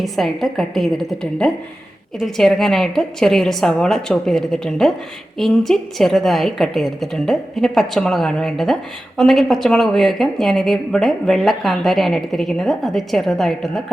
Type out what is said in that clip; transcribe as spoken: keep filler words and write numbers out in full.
പീസായിട്ട് കട്ട് ചെയ്തെടുത്തിട്ടുണ്ട്. ഇതിൽ ചേർക്കാനായിട്ട് ചെറിയൊരു സവോള ചോപ്പ് ചെയ്തെടുത്തിട്ടുണ്ട്. ഇഞ്ചി ചെറുതായി കട്ട് ചെയ്തെടുത്തിട്ടുണ്ട്. പിന്നെ പച്ചമുളകാണ് വേണ്ടത്. ഒന്നെങ്കിൽ പച്ചമുളക് ഉപയോഗിക്കാം. ഞാനിത് ഇവിടെ വെള്ള കാന്താരിയാണ് എടുത്തിരിക്കുന്നത്. അത് ചെറുതായിട്ടൊന്ന്.